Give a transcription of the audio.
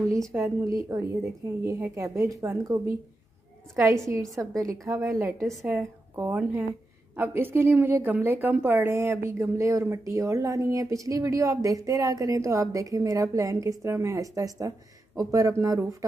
मूली, सफ़ेद मूली, और ये देखें ये है कैबेज, बंद गोभी, स्काई सीड सब पे लिखा हुआ है, लेटस है, कॉर्न है। अब इसके लिए मुझे गमले कम पड़ रहे हैं, अभी गमले और मिट्टी और लानी है। पिछली वीडियो आप देखते रहा करें तो आप देखें मेरा प्लान किस तरह मैं आहिस्ता आहिस्ता ऊपर अपना रूफ।